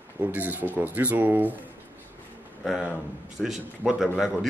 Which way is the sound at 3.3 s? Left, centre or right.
Centre.